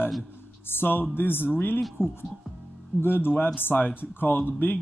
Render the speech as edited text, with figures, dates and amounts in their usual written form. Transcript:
So this really cool, good website called